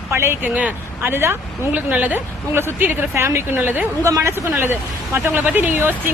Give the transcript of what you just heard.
பழகிக்குங்க. அதுதான் உங்களுக்கு நல்லது, உங்களை சுத்தி இருக்கிற ஃபேமிலிக்கும் நல்லது, உங்க மனசுக்கும் நல்லது. மத்தவங்களை பத்தி நீங்க யோசிச்சீங்க.